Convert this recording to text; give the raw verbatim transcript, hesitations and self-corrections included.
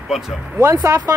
Bunch of them. Once I find